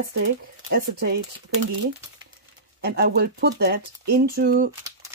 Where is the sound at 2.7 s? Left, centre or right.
Right.